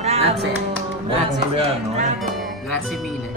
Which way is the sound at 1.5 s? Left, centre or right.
Centre.